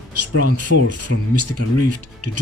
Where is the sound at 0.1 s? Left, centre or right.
Right.